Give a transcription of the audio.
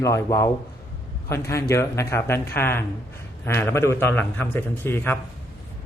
รอยเว้า ค่อนข้างเยอะนะครับ ด้านข้าง แล้วมาดูตอนหลังทำเสร็จทันทีครับ